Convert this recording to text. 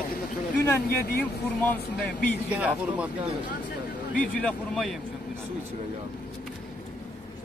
Dünən yediyim xurmanın üstündəyim, bir gilə. Xurma, bir dənə. Bir gilə xurma yemişəm dünən. Su içirə ya.